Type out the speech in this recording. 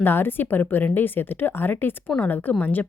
அந்த அரிசி பருப்பு ரெண்டையும் சேர்த்துட்டு 1/2 டீஸ்பூன் அளவுக்கு மஞ்சள்.